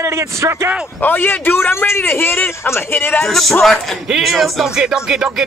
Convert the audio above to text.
To get struck out. Oh yeah, dude, I'm ready to hit it. I'ma hit it out of the park. Shrek and Joseph. Yeah, Donkey, donkey, donkey.